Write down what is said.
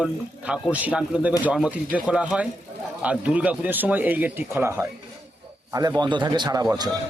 ঠাকুর শ্রীরামকৃষ্ণদেবের জন্মতিথিতে খোলা হয়, আর দুর্গা পুজোর সময় এই গেটটি খোলা হয়, তাহলে বন্ধ থাকে সারা বছর।